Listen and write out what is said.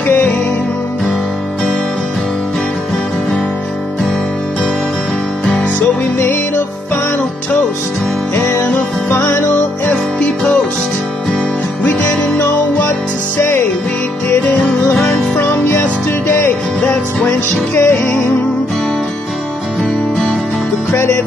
Came. So we made a final toast and a final FB post. We didn't know what to say, we didn't learn from yesterday. That's when she came. The credit.